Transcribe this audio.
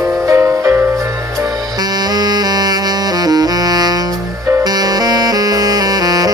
(no speech)